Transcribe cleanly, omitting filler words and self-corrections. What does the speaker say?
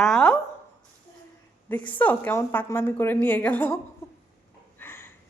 দেখছো কেমন পাকনামি করে নিয়ে গেল।